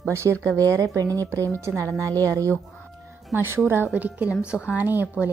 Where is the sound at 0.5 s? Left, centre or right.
Right.